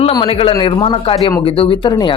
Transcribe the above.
ಮನೆಗಳ ನಿರ್ಮಾಣ ಕಾರ್ಯ ಮುಗಿದು ವಿತರಣೆಯಾಗಲಿದೆ.